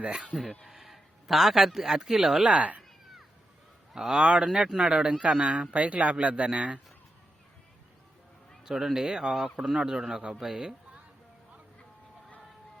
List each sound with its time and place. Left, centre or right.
0.3 s a man's voice: centre
2.5 s speech: right
3.9 s a man's voice: centre
8.6 s a man's voice: centre